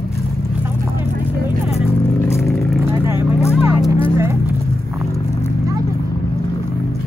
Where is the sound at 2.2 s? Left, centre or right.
Centre.